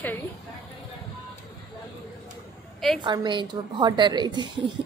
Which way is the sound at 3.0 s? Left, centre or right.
Centre.